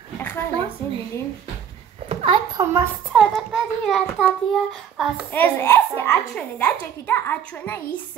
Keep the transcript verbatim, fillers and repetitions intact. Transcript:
ეხლა რესი მიდი. აი ფომასცერებერი რა დადია ასე. ეს ესე აჩვენე დაჯექი და აჩვენე ის.